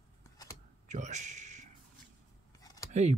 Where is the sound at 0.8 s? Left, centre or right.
Right.